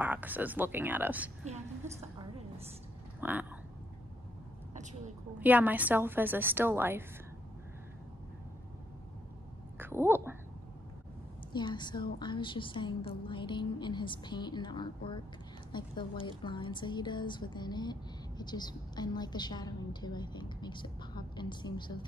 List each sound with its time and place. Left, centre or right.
0.0 s a woman's voice: centre
3.2 s speech: centre
5.4 s a woman's voice: centre
9.8 s speech: centre
11.5 s a woman's voice: centre